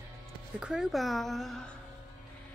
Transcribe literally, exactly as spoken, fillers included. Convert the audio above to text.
The Crowbar.